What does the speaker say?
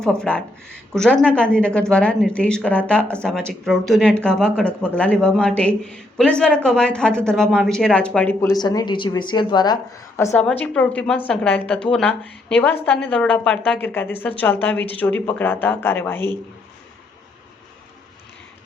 ફફડાટ. ગુજરાતના ગાંધીનગર દ્વારા નિર્દેશ કરાતા અસામાજિક પ્રવૃત્તિઓને અટકાવવા કડક પગલાં લેવા માટે પોલીસ દ્વારા કવાયત હાથ ધરવામાં આવી છે. રાજપારડી પોલીસ અને ડીજીવીસીએલ દ્વારા અસામાજિક પ્રવૃત્તિમાં સંકળાયેલ તત્વોના નિવાસસ્થાને દરોડા પાડતા ગેરકાયદેસર ચાલતા વીજ ચોરી પકડાતા કાર્યવાહી.